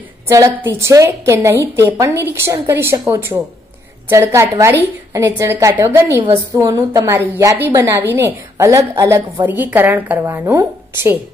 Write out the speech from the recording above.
ચળકતી છે કે નહીં તે પણ નિરીક્ષણ કરી શકો છો. ચળકાટવાળી અને ચળકાટ વગરની વસ્તુઓનું તમારી યાદી બનાવીને અલગ અલગ વર્ગીકરણ કરવાનું છે.